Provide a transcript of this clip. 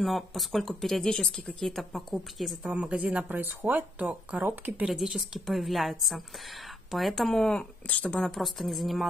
Но поскольку периодически какие-то покупки из этого магазина происходят, то коробки периодически появляются. Поэтому, чтобы она просто не занимала